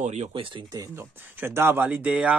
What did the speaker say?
Io questo intendo, cioè dava l'idea.